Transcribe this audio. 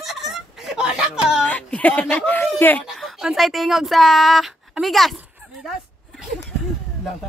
Okay. Unsay tingog sa amigas? Amigas.